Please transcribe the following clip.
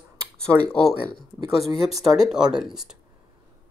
Sorry, OL, because we have started order list.